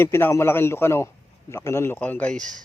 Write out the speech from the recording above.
Yung pinakamalaking lukan oh. Laki ng lukan guys.